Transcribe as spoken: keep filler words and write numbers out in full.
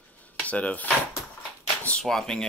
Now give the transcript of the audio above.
Instead of swapping.